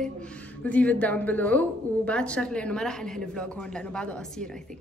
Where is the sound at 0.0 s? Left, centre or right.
Centre.